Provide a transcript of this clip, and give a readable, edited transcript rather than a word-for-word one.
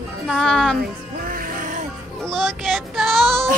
Mom, look at those.